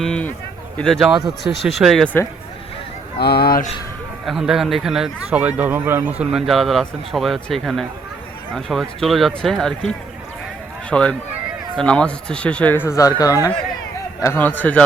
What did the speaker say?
ঈদের জামাত হচ্ছে শেষ হয়ে গেছে। আর এখন দেখেন এখানে সবাই ধর্মপ্রাণ মুসলমান যারা যারা আছেন সবাই হচ্ছে এখানে সবাই হচ্ছে চলে যাচ্ছে আর কি। সবাই নামাজ হচ্ছে শেষ হয়ে গেছে, যার কারণে এখন হচ্ছে।